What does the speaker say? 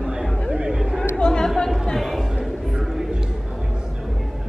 We'll have fun tonight.